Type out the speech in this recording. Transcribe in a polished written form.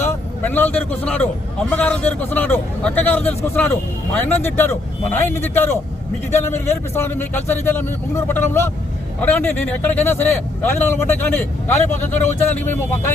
పెన్నాల దగ్గరకు వస్తున్నాడు, అమ్మగారి దగ్గరకు వస్తున్నాడు, అక్కగారి దగ్గరకు వస్తున్నాడు. మా అన్నని తిట్టారు, మా నాయన్ని తిట్టారు. మీకు ఇదేనా మీరు నేర్పిస్తామని మీ కల్చర్ ఇదేనా మీ పుంగనూరు పట్టణంలో? అడగండి, నేను ఎక్కడికైనా సరే రాజీనామాలు పడ్డా కానీ కాణిపాకం వచ్చేదానికి మేము మా.